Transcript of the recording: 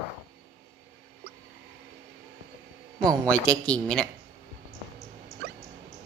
มองไว้ใจจริงไหมเนี่ย